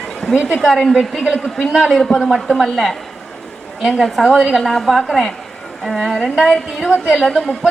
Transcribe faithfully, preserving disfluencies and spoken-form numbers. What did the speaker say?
வீட்டுக்காரின் வெற்றிகளுக்கு பின்னால் இருப்பது மட்டுமல்ல, எங்கள் சகோதரிகள் நான் பார்க்குறேன், ரெண்டாயிரத்தி இருபத்தேழுலேருந்து முப்பத்தி.